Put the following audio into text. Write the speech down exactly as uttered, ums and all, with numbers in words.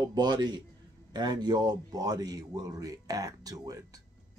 Body, and your body will react to it.